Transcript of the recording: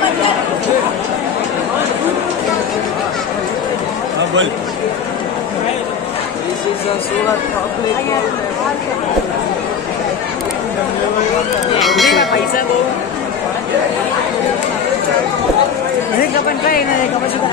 હા, બોલ. This is a Surat public. પૈસા બહુ.